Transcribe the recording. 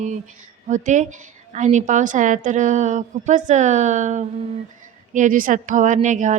होते. आणि पावसाळ्यात तर खूपच या दिवसात फवारण्या घ्याव्या.